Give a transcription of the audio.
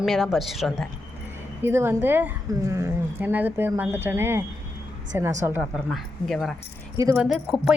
கம்மியாக தான் பறிச்சுட்டு வந்தேன். இது வந்து என்னது பேர் மறந்துட்டேனே, சரி நான் சொல்கிறேன் அப்புறமா. இங்கே வரேன். இது வந்து குப்பை.